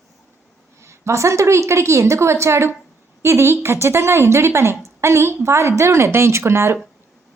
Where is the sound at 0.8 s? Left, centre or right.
Right.